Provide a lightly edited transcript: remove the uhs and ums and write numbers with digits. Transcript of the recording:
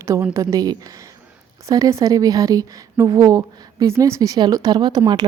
ఉంటుంది. సరే సరే విహారీ, నువ్వు బిజినెస్ విషయాలు తర్వాత మాట్లాడు.